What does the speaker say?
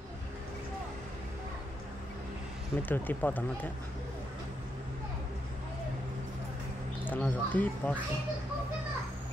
Mấy tôi tiếp bao tao nó thế, tao nó rồi tiếp bao.